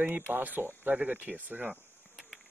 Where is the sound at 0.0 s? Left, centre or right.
Right.